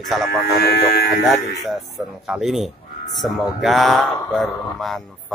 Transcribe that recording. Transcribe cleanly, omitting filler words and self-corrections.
Saya laporkan untuk Anda di season kali ini. Semoga bermanfaat.